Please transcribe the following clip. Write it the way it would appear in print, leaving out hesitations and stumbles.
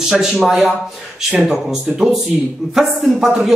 3 maja, święto Konstytucji, festyn patriotyczny.